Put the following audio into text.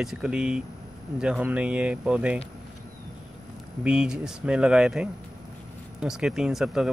Basically जब हमने ये पौधे बीज इसमें लगाए थे उसके 3 सप्ताह के।